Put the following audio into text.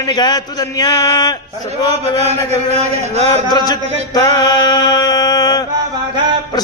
త్వదన్యా సర్వోపకరణచిత్త.